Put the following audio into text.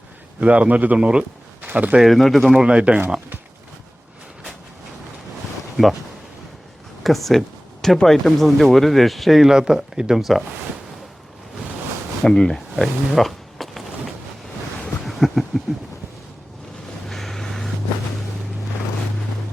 ഇത് 690. അടുത്ത 790-ന് ഐറ്റം കാണാം. എന്താ ഒക്കെ സെറ്റപ്പ് ഐറ്റംസ് എന്ന് വെച്ചാൽ ഒരു രക്ഷയില്ലാത്ത ഐറ്റംസാണ്. കണ്ടില്ലേ? അയ്യോ.